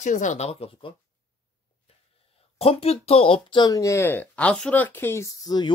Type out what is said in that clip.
치는 사람 나밖에 없을걸? 컴퓨터 업자 중에 아수라 케이스.